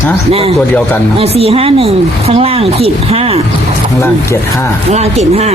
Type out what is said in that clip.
ฮะ นะ ก็ตัวเดียวกัน 451 ข้างล่าง 75 ข้างล่าง 75 ข้างล่าง 75